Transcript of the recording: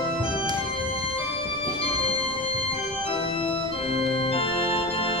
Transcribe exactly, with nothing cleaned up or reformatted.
(no speech)